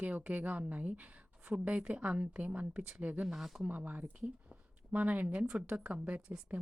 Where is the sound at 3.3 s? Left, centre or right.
Centre.